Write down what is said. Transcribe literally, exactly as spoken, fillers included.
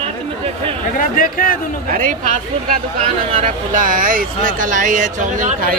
एकरा देखे है दोनों। अरे फास्ट फूड का दुकान हमारा खुला है, इसमें कल आई है चाउमीन खाई।